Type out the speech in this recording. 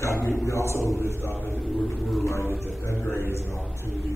God, we also lift up and we're reminded that February is an opportunity.